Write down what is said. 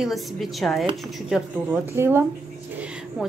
Себе чая, чуть-чуть Артуру отлила. Вот.